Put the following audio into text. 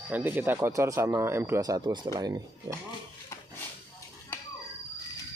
Nanti kita kocor sama M21 setelah ini ya.